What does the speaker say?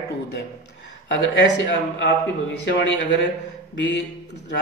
To them. अगर ऐसे आपकी भविष्यवाणी अगर भी।